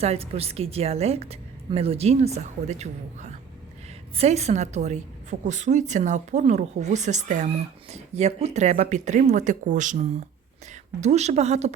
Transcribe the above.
Зальцбурзький діалект мелодійно заходить у вуха. Цей санаторій фокусується на опорно-рухову систему, яку треба підтримувати кожному. Дуже багато.